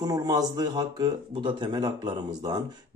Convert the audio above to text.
Dokunulmazlığı hakkı, bu da temel haklarımızdan.